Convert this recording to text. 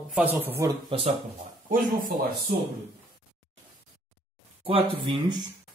Façam o favor de passar por lá. Hoje vou falar sobre 4 vinhos.